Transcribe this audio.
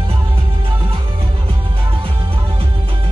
(no speech)